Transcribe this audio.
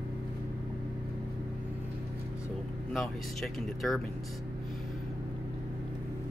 So now he's checking the turbines.